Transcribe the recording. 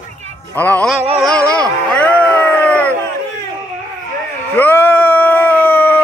Olha lá, olha lá, olha lá, olha lá. Aê! Show!